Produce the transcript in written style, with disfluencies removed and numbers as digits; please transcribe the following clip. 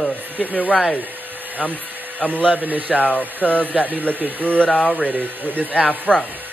Get me right. I'm loving this, y'all. Cuz got me looking good already with this afro.